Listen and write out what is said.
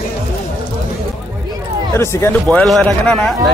এইটো চিকেনটো বইল হৈ থাকে না?